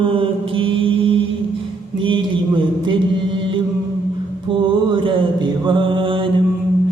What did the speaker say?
നീലിമ തെല്ലും പോരാതെ വാനം.